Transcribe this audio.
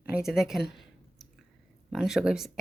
এই যে দেখেন মাংস কয় পিস।